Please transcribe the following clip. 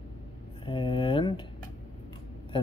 And then